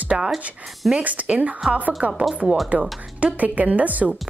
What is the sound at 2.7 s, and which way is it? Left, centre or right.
Speech, right.